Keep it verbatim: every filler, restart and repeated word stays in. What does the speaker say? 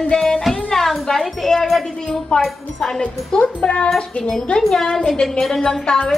And then, ayun lang, vanity area, dito yung part kung saan nagtutoothbrush, ganyan-ganyan. And then, meron lang towel.